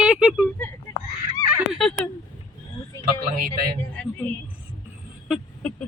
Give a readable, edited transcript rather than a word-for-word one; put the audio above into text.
Baklangita yun. Ano eh.